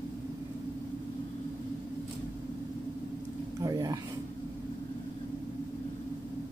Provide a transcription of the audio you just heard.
Oh yeah.